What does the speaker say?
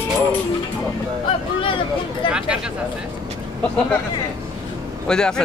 ওই যে আছে।